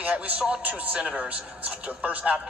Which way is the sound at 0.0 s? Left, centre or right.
Right.